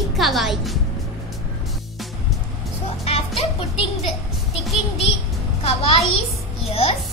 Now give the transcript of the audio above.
Kawaii. So after sticking the Kawaii's ears,